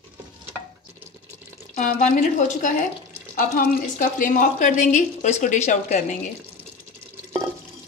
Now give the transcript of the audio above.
1 minute हो चुका है। अब हम इसका फ्लेम ऑफ कर देंगे और इसको डिश आउट कर लेंगे।